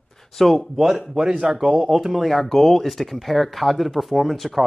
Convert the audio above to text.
So what is our goal? Ultimately, our goal is to compare cognitive performance across